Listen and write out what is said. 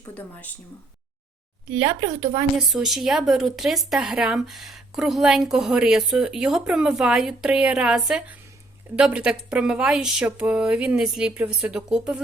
По-домашньому. Для приготування суші я беру 300 грам кругленького рису, його промиваю 3 рази. Добре так промиваю, щоб він не зліплювався докупи.